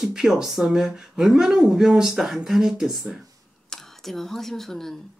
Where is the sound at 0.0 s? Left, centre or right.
Centre.